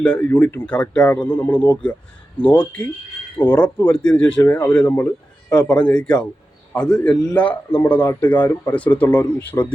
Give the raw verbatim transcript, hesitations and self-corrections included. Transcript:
യൂണിറ്റും കറക്റ്റാണെന്ന് നമ്മൾ നോക്കുക. നോക്കി ഉറപ്പ് വരുത്തിയതിന് ശേഷമേ അവരെ നമ്മൾ പറഞ്ഞയക്കാവൂ. അത് എല്ലാ നമ്മുടെ നാട്ടുകാരും പരിസരത്തുള്ളവരും ശ്രദ്ധ.